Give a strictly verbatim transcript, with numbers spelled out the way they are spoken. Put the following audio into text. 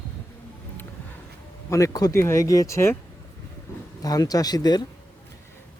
অনেক ক্ষতি হয়ে গিয়েছে ধান চাষিদের।